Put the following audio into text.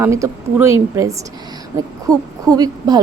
আমি তো পুরো ইমপ্রেসড, মানে খুবই ভালো।